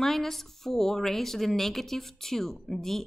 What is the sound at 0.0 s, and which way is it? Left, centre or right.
A woman's voice, centre.